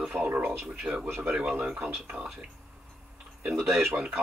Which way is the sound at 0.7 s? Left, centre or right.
Centre.